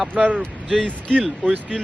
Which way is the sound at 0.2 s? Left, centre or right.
Right.